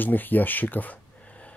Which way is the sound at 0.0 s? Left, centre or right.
Left.